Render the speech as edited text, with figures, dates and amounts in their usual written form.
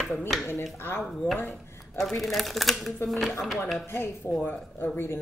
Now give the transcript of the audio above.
For me. And if I want a reading that's specifically for me, I'm going to pay for a reading.